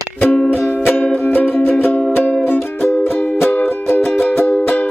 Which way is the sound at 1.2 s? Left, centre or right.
Left.